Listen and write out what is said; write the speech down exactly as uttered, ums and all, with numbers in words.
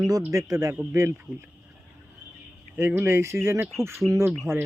সুন্দর দেখতে দেখো বেল ফুল, এগুলো এই সিজনে খুব সুন্দর ভরে।